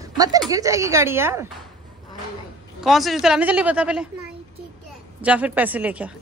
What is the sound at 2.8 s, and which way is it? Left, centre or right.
A woman's voice, centre.